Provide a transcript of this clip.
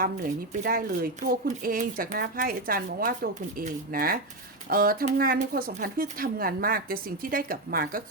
ามเหนื่อยนี้ไปได้เลย ตัวคุณเองจากหน้าไพ่อาจารย์มองว่าตัวคุณเองนะทำงานในความสัมพันธ์คือทำงานมาก แต่สิ่งที่ได้กลับมาก็